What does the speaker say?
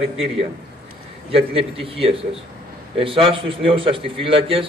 Συγχαρητήρια για την επιτυχία σας. Εσάς τους νέους αστιφύλακες.